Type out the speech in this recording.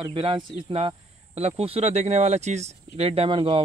और ब्रांच इतना मतलब खूबसूरत देखने वाला चीज़ रेड डायमंड गुआवा।